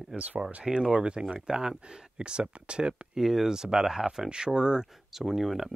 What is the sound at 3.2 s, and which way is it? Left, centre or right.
Speech, centre.